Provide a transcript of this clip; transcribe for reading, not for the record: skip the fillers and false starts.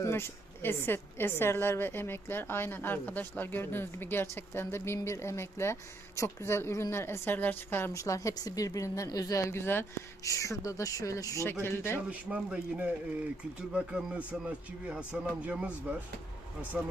Eserler ve emekler. Aynen arkadaşlar, gördüğünüz gibi gerçekten de bin bir emekle çok güzel ürünler, eserler çıkarmışlar. Hepsi birbirinden özel, güzel. Şurada da şöyle şu Buradaki şekilde. çalışmam da yine Kültür Bakanlığı sanatçı bir Hasan amcamız var. Hasan.